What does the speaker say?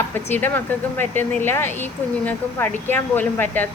അപ്പച്ചിയുടെ മക്കൾക്കും പറ്റുന്നില്ല, ഈ കുഞ്ഞുങ്ങൾക്കും പഠിക്കാൻ പോലും പറ്റാത്ത.